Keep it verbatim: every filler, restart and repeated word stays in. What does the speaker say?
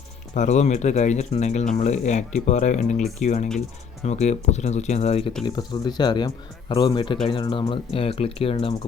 അപ്പോൾ അറുപത് മീറ്റർ കഴിഞ്ഞിട്ടുണ്ടെങ്കിൽ നമ്മൾ ആക്റ്റീവ് പവർ വീണ്ടും ക്ലിക്ക് ചെയ്യുകയാണെങ്കിൽ നമുക്ക് പൊസിഷൻ സ്വിച്ച് ചെയ്യാൻ സാധിക്കത്തില്ല. ഇപ്പോൾ ശ്രദ്ധിച്ചാൽ അറിയാം, അറുപത് മീറ്റർ കഴിഞ്ഞിട്ടുണ്ട്. നമ്മൾ ക്ലിക്ക് ചെയ്യുന്നുണ്ട്, നമുക്ക്.